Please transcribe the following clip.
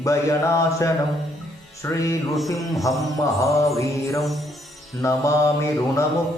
భయనాశనం శ్రీనృసింహం మహావీరం నమామి.